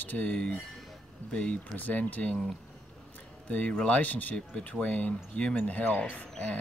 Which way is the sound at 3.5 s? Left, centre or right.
Left.